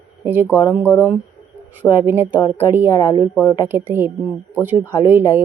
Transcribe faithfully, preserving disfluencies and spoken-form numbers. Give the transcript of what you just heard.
এই যে গরম গরম সয়াবিনের তরকারি আর আলুর পরোটা খেতে প্রচুর ভালোই লাগে।